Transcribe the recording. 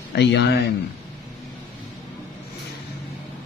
Ayan.